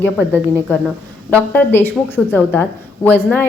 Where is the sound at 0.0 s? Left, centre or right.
Centre.